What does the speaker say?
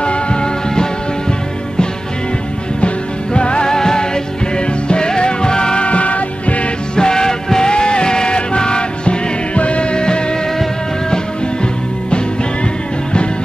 Christ.